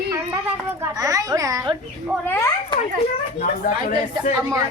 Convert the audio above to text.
ঠান্ডা থাকলো গাটা। ওরে। নালদা চলে এসছে এদিকে।